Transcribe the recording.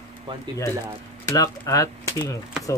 150 lahat. Black at pink. So,